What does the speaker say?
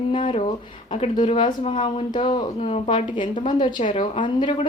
విన్నారో అక్కడ దుర్వాస మహామునితో పాటుకి ఎంతమంది వచ్చారో అందరూ కూడా.